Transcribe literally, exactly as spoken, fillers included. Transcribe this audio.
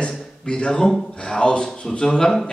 Wiederum raus, sozusagen.